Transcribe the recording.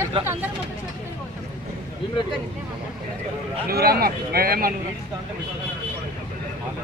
నువ్వు రామ్మా, నువ్వు.